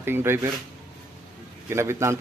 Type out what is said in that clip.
Ating driver. Kinabit na.